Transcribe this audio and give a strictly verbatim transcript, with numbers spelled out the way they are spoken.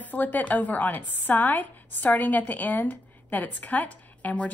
Flip it over on its side, starting at the end that it's cut, and we're